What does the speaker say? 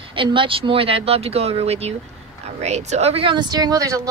and much more that I'd love to go over with you. All right, so over here on the steering wheel, there's a